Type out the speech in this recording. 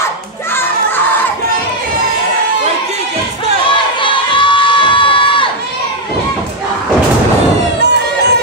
Frankie, get set.